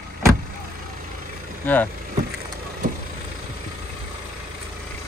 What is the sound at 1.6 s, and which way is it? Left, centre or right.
Speech, centre.